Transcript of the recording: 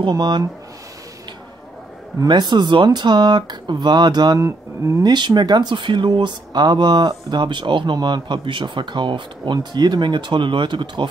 Roman. Messe Sonntag war dann nicht mehr ganz so viel los, aber da habe ich auch nochmal ein paar Bücher verkauft und jede Menge tolle Leute getroffen.